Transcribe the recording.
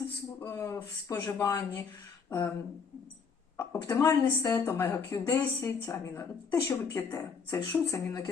В споживанні, оптимальний сет, омега Q10, те, що ви п'єте, це що це амінокислоти.